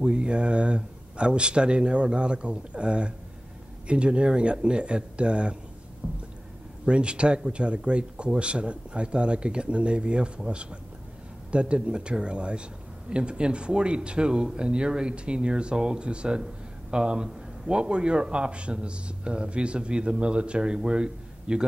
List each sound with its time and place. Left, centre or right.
0.0 s a man's voice: centre